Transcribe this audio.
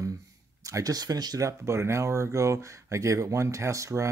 I just finished it up about an hour ago. I gave it one test run.